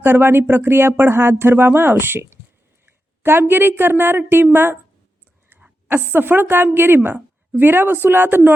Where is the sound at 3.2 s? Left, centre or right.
Right.